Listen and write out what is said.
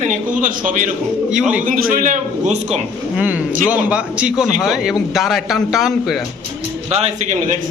কবুতর সবই এরকম। ইউনিক। কিন্তু শরীরে গোস কম, লম্বা চিকন হয় এবং দাঁড়ায় টান টান করে। দাঁড়াইছে কেমনে দেখছেন?